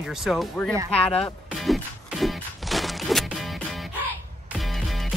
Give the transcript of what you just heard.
So we're gonna pad up.